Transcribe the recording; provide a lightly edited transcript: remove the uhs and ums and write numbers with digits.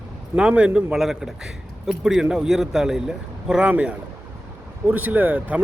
நாம் இன்னும் வளர கிடக்கு. எப்படி என்றால் உயரத்தால் இல்லை, பொறாமையால். ஒரு சில தமிழ்.